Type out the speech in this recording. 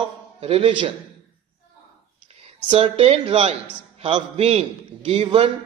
Religion. Certain rights have been given.